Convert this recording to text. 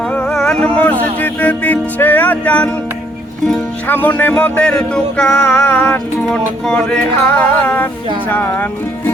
মসজিদে দিচ্ছে আজান, সামনে মদের দোকান, মন করে আনচান।